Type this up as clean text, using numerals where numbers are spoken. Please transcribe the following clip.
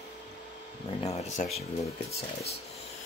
Right now it is actually really good size.